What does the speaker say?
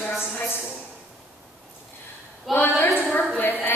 Johnson High School. While I learned to work with and